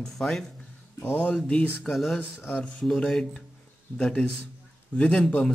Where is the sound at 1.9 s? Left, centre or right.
Centre.